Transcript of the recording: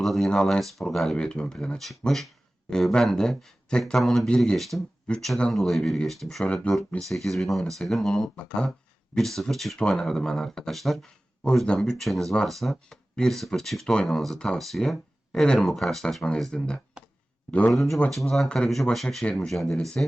Burada da yine Alanyaspor galibiyeti ön plana çıkmış. Ben de tekten bunu 1 geçtim. Bütçeden dolayı 1 geçtim. Şöyle 4000 8000 oynasaydım bunu mutlaka 1-0 çift oynardım ben arkadaşlar. O yüzden bütçeniz varsa 1-0 çift oynamanızı tavsiye ederim bu karşılaşma nezdinde. Dördüncü maçımız Ankaragücü Başakşehir mücadelesi.